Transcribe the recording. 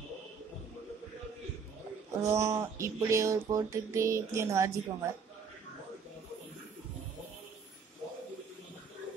அப்புறம் இப்படி ஒரு போட்டுக்கிட்டு இப்படி ஒன்று வரைஞ்சிக்கோங்க.